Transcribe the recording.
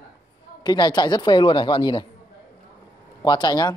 Kích này chạy rất phê luôn này, các bạn nhìn này. Quạt chạy nhá.